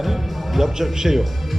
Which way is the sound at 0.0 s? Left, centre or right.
Centre.